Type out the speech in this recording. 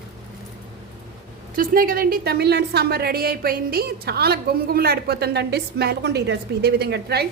చూస్తున్నారు కదండి, తమిళనాడు సాంబార్ రెడీ అయిపోయింది. చాలా గుమగుమలాడిపోతుందండి స్మెల్. ఈ రెసిపీ ఇదే విధంగా ట్రై.